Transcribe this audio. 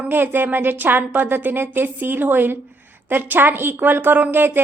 घ्यायचे, म्हणजे छान पद्धतीने ते सील होईल. तर छान इक्वल करून घ्यायचे.